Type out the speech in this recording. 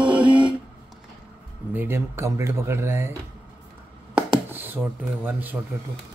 Medium complete पकड़ रहा है, short way 1, short way 2।